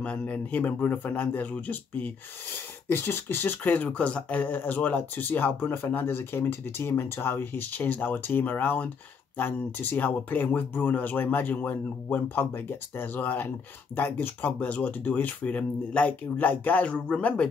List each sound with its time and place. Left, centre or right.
0.0 s speech: centre
2.9 s speech: left; by 17.5 s centre